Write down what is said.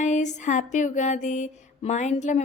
Guys, happy Ugadi. మా ఇంట్లో.